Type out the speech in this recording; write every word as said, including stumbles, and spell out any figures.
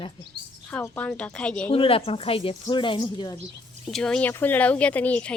હાવ પાંદડા ખાઈ જાય. ફૂલડા પણ ખાઈ જાય, ફૂલડા નહીં જવા દીધા. જો અહીંયા ફૂલડા ઉગ્યા તો નહીં ખાઈ.